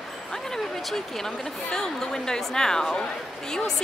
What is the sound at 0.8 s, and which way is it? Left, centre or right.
Speech, centre.